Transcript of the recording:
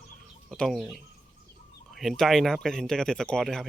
ก็ต้อง เห็นใจนะครับเห็นใจเกษตรกรด้วยครับ